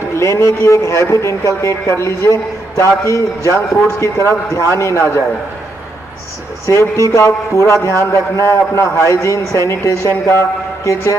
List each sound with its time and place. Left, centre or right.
0.2 s a man's voice: left
6.6 s a man's voice: left